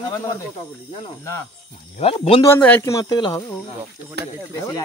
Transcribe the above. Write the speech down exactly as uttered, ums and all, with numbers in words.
কথা বলি জানো না, এবার বন্ধু বান্ধব আর কি মারতে গেলে হবে।